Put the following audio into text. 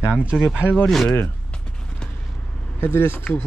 양쪽의 팔걸이를 헤드레스트.